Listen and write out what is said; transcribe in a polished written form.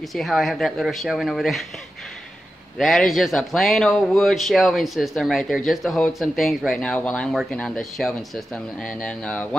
You see how I have that little shelving over there? That is just a plain old wood shelving system right there, just to hold some things right now while I'm working on the shelving system. And then